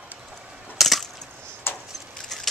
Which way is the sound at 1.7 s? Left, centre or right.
Left.